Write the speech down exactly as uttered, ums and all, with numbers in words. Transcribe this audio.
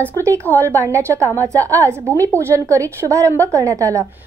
सांस्कृतिक हॉल बांधण्याच्या कामाचा आज भूमिपूजन करीत शुभारंभ करण्यात आला.